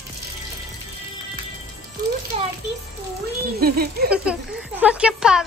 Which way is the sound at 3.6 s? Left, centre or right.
Right.